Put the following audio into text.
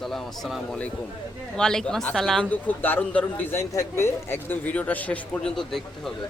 সালাম, আসসালামু আলাইকুম। ওয়ালাইকুম আসসালাম। কিন্তু খুব দারুণ দারুণ ডিজাইন থাকবে, একদম ভিডিওটা শেষ পর্যন্ত দেখতে হবে।